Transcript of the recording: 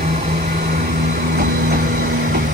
(no speech)